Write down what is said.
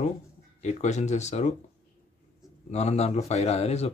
8 questions ఇస్తారు, మనం దాంట్లో 5 రాయాలి. సో.